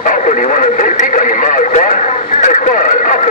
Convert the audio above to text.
Also, do you want to pick on your Mars squad? Hey, squad,